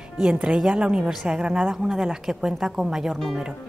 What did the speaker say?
Y entre ellas la Universidad de Granada es una de las que cuenta con mayor número.